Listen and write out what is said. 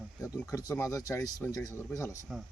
त्यातून खर्च माझा 40-45 हजार रुपये झाला सर.